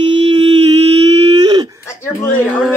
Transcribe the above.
You're playing.